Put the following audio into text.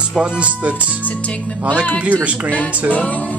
Buttons that's on the computer screen to.